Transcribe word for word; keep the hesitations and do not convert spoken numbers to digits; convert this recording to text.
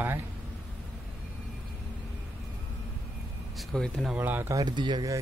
है। इसको इतना बड़ा आकार दिया गया है।